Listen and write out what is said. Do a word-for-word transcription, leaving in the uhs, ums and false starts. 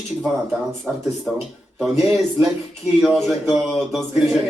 Dwa lata z artystą to nie jest lekki orzech do, do zgryzienia.